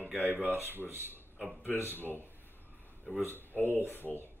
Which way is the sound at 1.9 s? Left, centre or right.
Left.